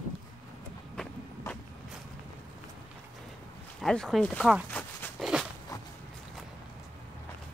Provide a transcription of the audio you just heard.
I just cleaned the car.